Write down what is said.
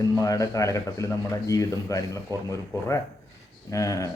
സിനിമയുടെ കാലഘട്ടത്തിൽ നമ്മുടെ ജീവിതം കാര്യങ്ങളൊക്കെ ഓർമ്മ വരും. കുറേ.